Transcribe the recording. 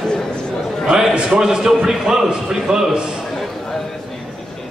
All right, the scores are still pretty close, pretty close.